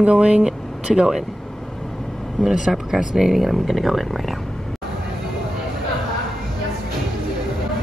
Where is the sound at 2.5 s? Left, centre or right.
Centre.